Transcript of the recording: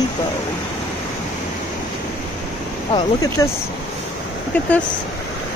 Depot. Oh, look at this. Look at this.